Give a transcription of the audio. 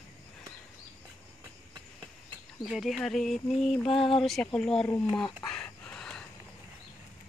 Jadi hari ini baru saya keluar rumah.